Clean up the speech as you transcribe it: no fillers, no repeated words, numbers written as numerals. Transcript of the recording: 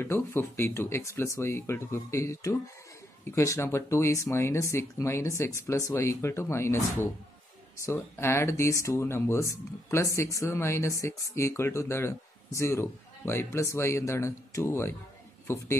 To 52. X plus y equal to 52. Equation number 2 is minus x plus y equal to minus 4. So add these two numbers, plus 6 minus 6 equal to the 0. Y plus y എന്താണ്? 2y. 50.